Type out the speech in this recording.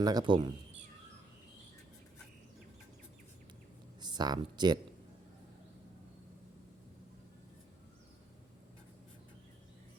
นะครับผม 37